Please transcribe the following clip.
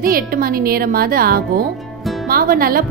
8 மணி நேரமாவது ஆகும். மாவை நல்லா